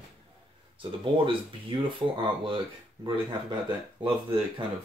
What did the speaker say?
So the board is beautiful artwork. I'm really happy about that. Love the kind of